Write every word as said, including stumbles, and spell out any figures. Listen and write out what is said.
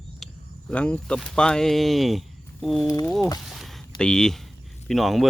หลังต่อไป โอ้ ตีพี่น้องเบ